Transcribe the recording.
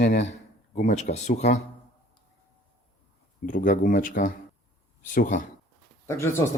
Gumeczka sucha. Druga gumeczka sucha. Także co,